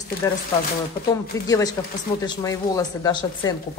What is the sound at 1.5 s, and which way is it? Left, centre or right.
A woman's voice, centre.